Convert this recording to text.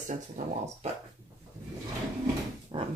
Stenciled on walls, but.